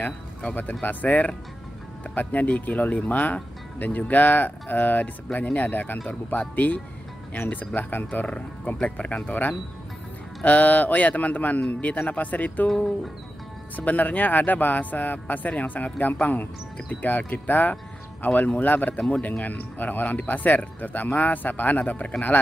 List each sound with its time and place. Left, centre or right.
0.0 s speech: left
13.7 s speech: left
18.9 s speech: left